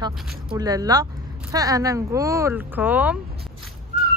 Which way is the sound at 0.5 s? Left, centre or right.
Centre.